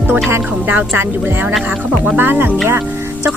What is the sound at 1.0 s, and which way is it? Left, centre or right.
Speech, right.